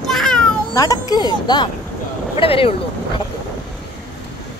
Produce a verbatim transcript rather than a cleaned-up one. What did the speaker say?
നടക്ക്, ഇതാ ഇവിടെ വരെ ഉള്ളൂ, നടക്ക്.